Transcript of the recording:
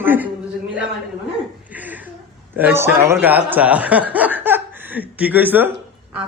আবার আচ্ছা কি কইছো?